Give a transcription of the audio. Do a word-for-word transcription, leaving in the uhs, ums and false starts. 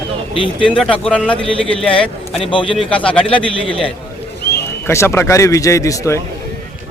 ही हितेंद्र ठाकूरांना दिलेली गेली आहेत आणि बहुजन विकास आघाडीला दिली गेली आहेत. कशा प्रकारे विजय दिसतोय?